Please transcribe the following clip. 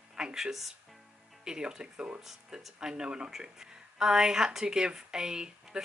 Anxious, idiotic thoughts that I know are not true. I had to give a little